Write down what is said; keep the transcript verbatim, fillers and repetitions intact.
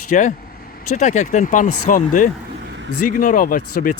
Czy tak jak ten pan z Hondy, zignorować sobie.